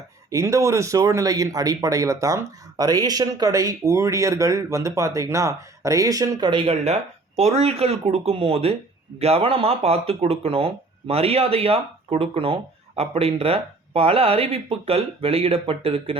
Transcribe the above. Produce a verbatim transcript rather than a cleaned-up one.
இந்த ஒரு சூழ்நிலையின் அடிப்படையில் தான் ரேஷன் கடை ஊழியர்கள் வந்து பார்த்தீங்கன்னா ரேஷன் கடைகளில் பொருட்கள் கொடுக்கும்போது கவனமாக பார்த்து கொடுக்கணும், மரியாதையாக கொடுக்கணும் அப்படின்ற பல அறிவிப்புகள் வெளியிடப்பட்டிருக்கு.